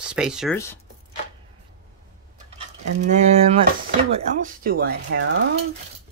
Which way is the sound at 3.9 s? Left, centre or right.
Right.